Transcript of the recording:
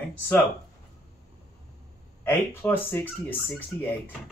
So 8 plus 60 is 68.